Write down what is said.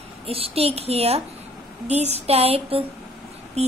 Stick here. This type.